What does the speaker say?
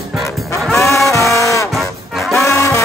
(no speech)